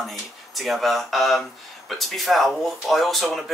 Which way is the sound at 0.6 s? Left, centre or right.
Centre.